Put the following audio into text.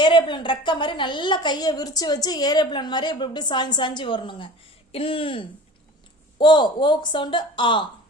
Aeroplane ரெக்க மாதிரி நல்லா கையை விரிச்சு வச்சு ஏரோப்ளேன் மாதிரி இப்படி இப்படி சாஞ்சி சாஞ்சி வரணுங்க. இன். ஓ, ஓக்கு சவுண்டு ஆ.